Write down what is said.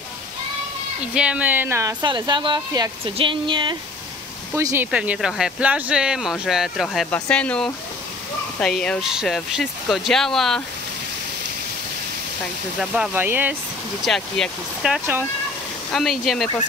Idziemy na salę zabaw, jak codziennie. Później pewnie trochę plaży, może trochę basenu. Tutaj już wszystko działa. Także zabawa jest, dzieciaki jakieś skaczą. A my idziemy po